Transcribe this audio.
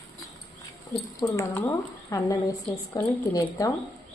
ఇప్పుడు మనము అన్నం వేసేసుకొని తినేద్దాం.